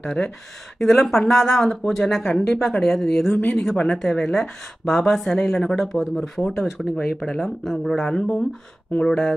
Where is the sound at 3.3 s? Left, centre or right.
Left.